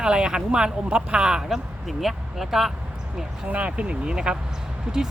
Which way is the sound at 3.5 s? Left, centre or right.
Right.